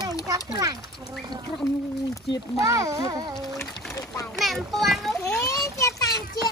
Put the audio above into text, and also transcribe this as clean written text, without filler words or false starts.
ចក្រាញ់ ក្រាញ់ជាតិមកជាតិ ម៉ែពួងហេជាតិតាជាតិ។